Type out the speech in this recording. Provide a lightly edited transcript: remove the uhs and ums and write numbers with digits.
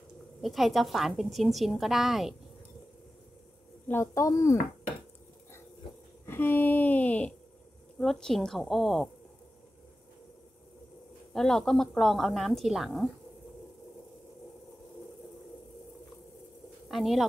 หรือใครจะฝานเป็นชิ้นๆก็ได้ เราต้ม ให้ รสขิงเขาออก แล้วเราก็มากรองเอาน้ำทีหลัง อันนี้เรา